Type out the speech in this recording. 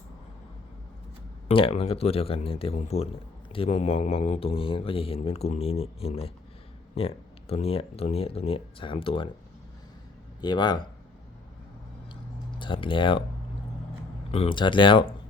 เนี่ยมันก็ตัวเดียวกันเนี่ยที่ผมพูดเนี่ยที่มองมองมองตรงนี้ก็จะเห็นเป็นกลุ่มนี้นี่เห็นไหม เนี่ยตัวเนี้ยตัวนี้ตัวนี้สามตัวเนี่ย เยบ้าง ชัดแล้ว ชัดแล้ว